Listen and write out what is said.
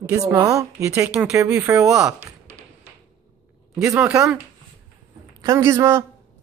Gizmo, you're taking Kirby for a walk. Gizmo, come. Come, Gizmo.